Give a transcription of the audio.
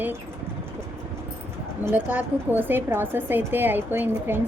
ములకాకు కోసే ప్రాసెస్ అయితే అయిపోయింది ఫ్రెండ్స్.